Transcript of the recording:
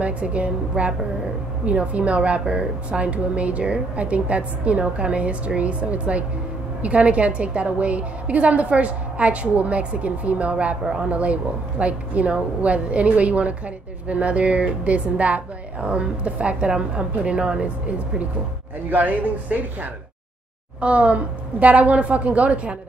Mexican rapper, you know, female rapper signed to a major. I think that's, you know, kind of history. So it's like, you kind of can't take that away because I'm the first actual Mexican female rapper on a label. Like, you know, whether any way you want to cut it, there's been other this and that, but the fact that I'm putting on is pretty cool. And you got anything to say to Canada? That I want to fucking go to Canada.